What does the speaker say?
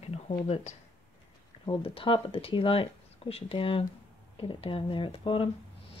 Can hold the top of the tea light, squish it down, get it down there at the bottom.